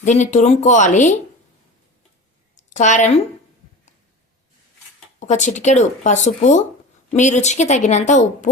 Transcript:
దీన్ని తురుముకోవాలి. కారం, ఒక చిటికెడు పసుపు, మీ రుచికి తగినంత ఉప్పు.